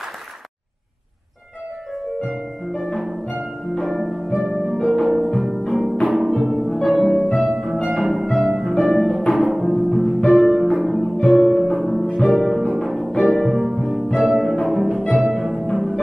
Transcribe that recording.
(no speech)